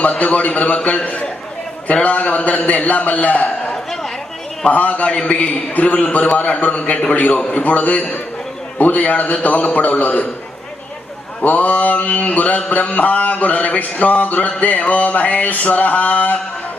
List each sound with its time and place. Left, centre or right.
0.0 s a man's voice: left
7.6 s mantra: left
11.4 s mantra: left